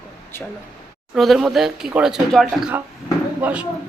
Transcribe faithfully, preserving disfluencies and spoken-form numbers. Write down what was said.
চলো, রোদের মধ্যে কি করেছো? জলটা খাও, বস।